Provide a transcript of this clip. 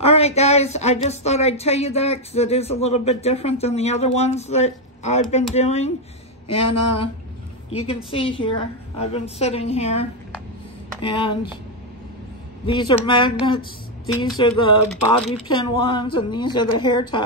All right, guys, I just thought I'd tell you that because it is a little bit different than the other ones that I've been doing. And you can see here, I've been sitting here, and these are magnets. These are the bobby pin ones, and these are the hair tie.